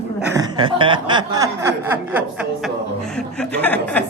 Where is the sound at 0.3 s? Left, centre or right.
Centre.